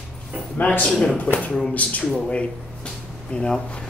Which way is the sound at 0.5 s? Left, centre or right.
Left.